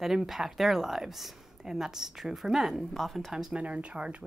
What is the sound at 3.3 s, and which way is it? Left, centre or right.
Speech, centre.